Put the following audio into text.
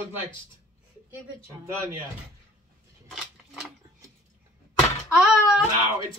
Next? Give it John. Done, yeah. Ah! Now it's